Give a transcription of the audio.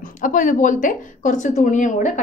അപ്പോൾ ഇതുപോലത്തെ കുറച്ച് തുണിയും കൂടെ.